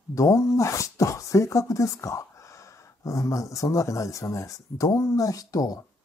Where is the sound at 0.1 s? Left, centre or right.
Left.